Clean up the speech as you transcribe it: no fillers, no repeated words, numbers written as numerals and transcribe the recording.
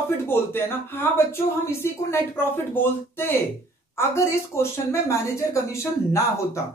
Profit बोलते हैं ना। हाँ बच्चों, हम इसी को नेट प्रॉफिट बोलते अगर इस क्वेश्चन में मैनेजर कमीशन ना होता।